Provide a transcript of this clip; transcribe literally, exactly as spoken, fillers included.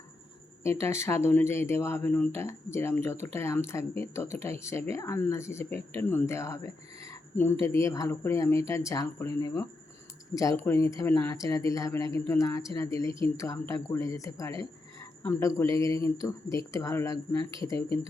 এটা স্বাদ অনুযায়ী দেওয়া হবে নুনটা, যেরকম যতটা আম থাকবে ততটা হিসাবে আন্দাজ হিসেবে একটা নুন দেওয়া হবে। নুনটা দিয়ে ভালো করে আমি এটা জাল করে নেব। জাল করে নিতে হবে, নাড়াচাড়া দিলে হবে না, কিন্তু নাড়াচাড়া দিলে কিন্তু আমটা গলে যেতে পারে। আমটা গলে গেলে কিন্তু দেখতে ভালো লাগবে না, খেতেও কিন্তু।